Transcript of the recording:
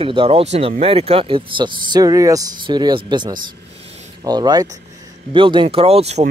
The roads in America, it's a serious, serious business. All right, building roads for